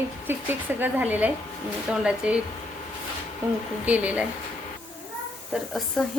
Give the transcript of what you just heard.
ठीक ठीक सगळं झालेलं आहे. तोंडाचे कुंकू केलेलं आहे. तर असं.